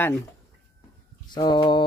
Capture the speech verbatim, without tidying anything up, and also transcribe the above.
So,